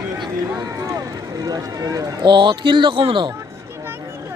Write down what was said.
Ot keldi мынау.